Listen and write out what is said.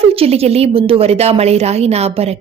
ಜಿಲ್ಲೆಯಲ್ಲಿ ಮುಂದುವರೆದ ಮಳೆರಾಯನ ಅಬ್ಬರಕ್ಕೆ.